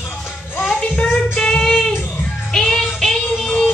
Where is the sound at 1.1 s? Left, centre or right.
Centre.